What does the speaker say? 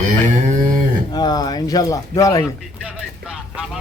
হ্যাঁ, ইনশাল্লাহ, দোয়া রাখি।